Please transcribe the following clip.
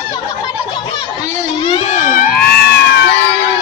Ayo, ibu.